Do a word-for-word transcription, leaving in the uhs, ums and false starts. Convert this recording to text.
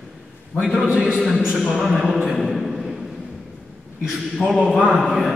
Moi drodzy, jestem przekonany o tym, iż polowanie